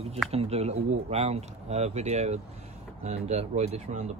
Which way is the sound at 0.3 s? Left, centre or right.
Right.